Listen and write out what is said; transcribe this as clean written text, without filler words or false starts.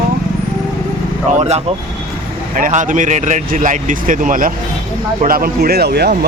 Tower दाखव. आणि हा तुम्ही रेड रेड जी लाईट दिसते तुम्हाला, थोडं आपण पुढे जाऊया मग.